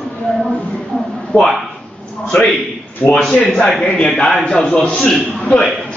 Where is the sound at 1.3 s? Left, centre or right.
Left.